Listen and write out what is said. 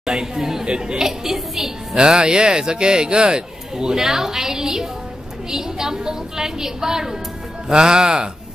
1980. 86. Ah, yes. Okay, good. Now I live in Kampung Kelanggit Baru. Ah.